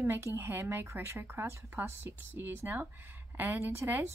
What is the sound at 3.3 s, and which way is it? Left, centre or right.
Speech, right.